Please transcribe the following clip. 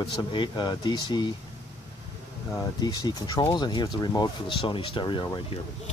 With some DC controls, and here's the remote for the Sony stereo right here.